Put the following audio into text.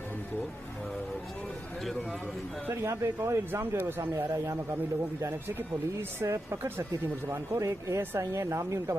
उनको जेलों में भिजवाएंगे। सर, यहाँ पे एक और इल्ज़ाम जो है वो सामने आ रहा है यहाँ मकामी लोगों की जानिब से कि पुलिस पकड़ सकती थी मुलजमान को और एक ASI है, नाम नहीं उनका।